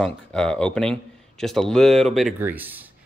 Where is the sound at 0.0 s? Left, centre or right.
Centre.